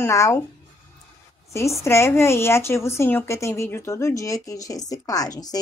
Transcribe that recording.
Canal. Se inscreve aí, ativa o sininho, porque tem vídeo todo dia aqui de reciclagem.